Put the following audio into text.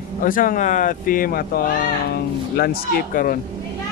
Unsa nga theme atong landscape karon?